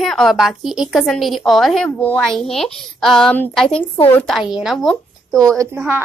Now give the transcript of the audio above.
और बाकी एक कज़न मेरी और है, वो आई हैं, I think fourth आई है ना वो। तो इतना।